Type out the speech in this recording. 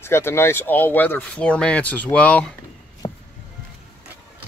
It's got the nice all-weather floor mats as well.